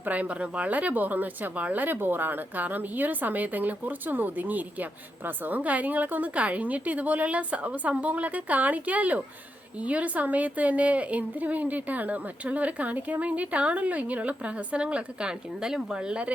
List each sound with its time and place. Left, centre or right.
0.0 s speech: right